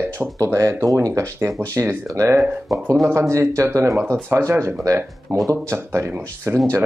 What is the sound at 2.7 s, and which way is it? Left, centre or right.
Speech, right.